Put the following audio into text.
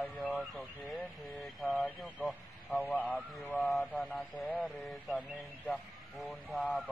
โย สุขี ทีฆายุโก ภะวะ อะภิวาทะนะสีลิสสะ นิจจัง วุฑฒาป